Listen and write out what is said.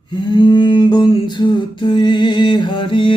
বন্ধু তুই হারিয়ে।